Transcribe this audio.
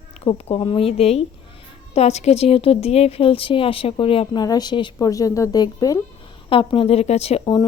খুব কমই দেই। তো আজকে যেহেতু দিয়ে ফেলছি, আশা করি আপনারা শেষ পর্যন্ত দেখবেন। আপনাদের কাছে।